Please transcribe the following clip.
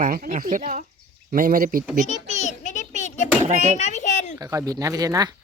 หลัง อันนี้ อ่ะขึ้น ปิดเหรอ ไม่ได้ปิดบิด ไม่ได้ปิด ไม่ได้ปิด อย่าปิดแรงนะพี่เคน ค่อยๆบิดนะพี่เทนนะ